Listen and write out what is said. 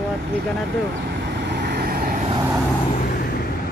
What we gonna do?